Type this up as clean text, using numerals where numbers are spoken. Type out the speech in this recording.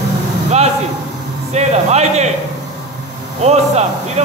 Gazi, 7, ajde! 8, idemo.